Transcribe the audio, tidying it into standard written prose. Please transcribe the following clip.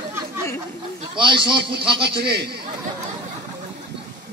Ipa Isorpu thakatchari.